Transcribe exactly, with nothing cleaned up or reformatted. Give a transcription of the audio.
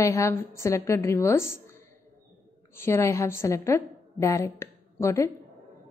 I have selected reverse. Here I have selected direct. Got it?